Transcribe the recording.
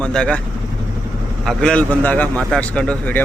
ಬಂದಾಗ, ಹಗಲಲ್ಲಿ ಬಂದಾಗ ಮಾತಾಡ್ಸ್ಕೊಂಡು ವಿಡಿಯೋ.